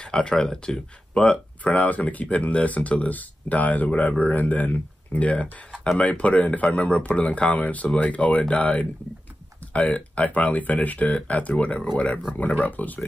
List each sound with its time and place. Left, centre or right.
0.0 s speech: centre
1.6 s speech: left
9.6 s typing: left
9.9 s speech: left
12.4 s speech: left